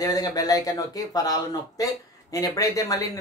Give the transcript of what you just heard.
అదేవిధంగా bell icon నొక్కి for all నొక్కితే నేను ఎప్పుడైతే మళ్ళీ.